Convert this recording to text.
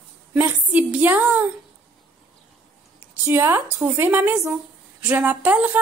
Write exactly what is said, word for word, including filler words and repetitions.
Merci bien. Tu as trouvé ma maison. Je m'appelle.